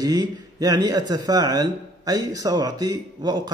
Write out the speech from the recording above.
يعني أتفاعل، أي سأعطي وأقدم.